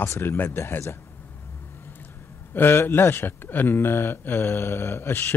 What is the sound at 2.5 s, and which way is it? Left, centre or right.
Speech, left.